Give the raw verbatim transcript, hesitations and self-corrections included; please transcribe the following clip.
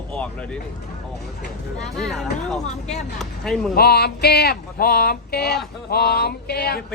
ออกเลยดินี่ออกแล้วเสีย นี่น่ารัก หอมแก้มน่ะ ให้มือ หอมแก้ม หอมแก้ม หอมแก้ม